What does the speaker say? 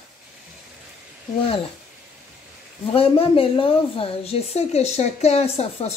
Voilà. Vraiment, mes love, je sais que chacun a sa façon.